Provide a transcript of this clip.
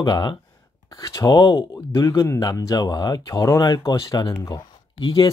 저 늙은 남자와 결혼할 것이라는 거. 이게.